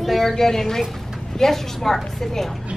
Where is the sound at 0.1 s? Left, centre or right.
Centre.